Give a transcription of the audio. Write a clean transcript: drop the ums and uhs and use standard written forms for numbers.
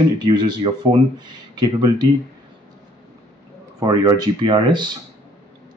It uses your phone capability for your GPRS.